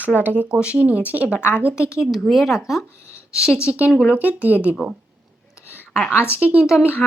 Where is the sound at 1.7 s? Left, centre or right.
Left.